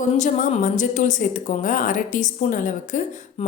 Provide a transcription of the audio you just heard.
கொஞ்சமாக மஞ்சத்தூள் சேர்த்துக்கோங்க. அரை டீஸ்பூன் அளவுக்கு.